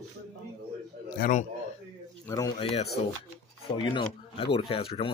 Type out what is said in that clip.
Yeah, so you know, I go to Catholic church. I want